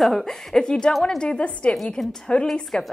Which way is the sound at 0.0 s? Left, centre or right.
Centre.